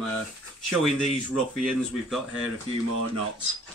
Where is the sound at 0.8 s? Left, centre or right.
Centre.